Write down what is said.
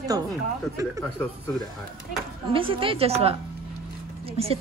と。一つで、あ、一つすぐで、はい。見せて、ジャスは。見せ。